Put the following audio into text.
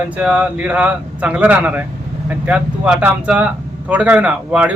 त्यांचा लीड हा चांगला राहणार आहे आणि त्यात वाटा आमचा थोडं काय ना वाढीव.